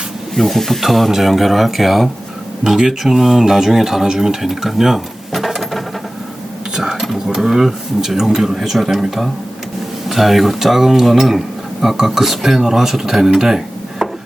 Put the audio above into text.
요것부터 이제 연결을 할게요. 무게추는 나중에 달아주면 되니까요. 자, 요거를 이제 연결을 해줘야 됩니다. 자, 이거 작은 거는 아까 그 스패너로 하셔도 되는데.